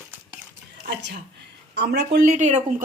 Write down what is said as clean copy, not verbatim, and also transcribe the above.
আচ্ছা, আমরা করলে এটা এরকম।